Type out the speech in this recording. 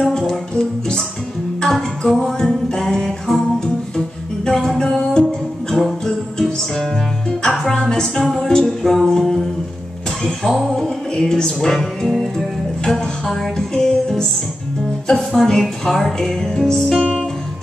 No more blues. I'm going back home. No, no more blues. I promise no more to roam. Home is where the heart is. The funny part is.